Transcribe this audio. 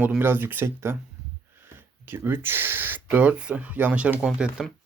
Modum biraz yüksekti. 2, 3, 4. Yanlışlarımı kontrol ettim.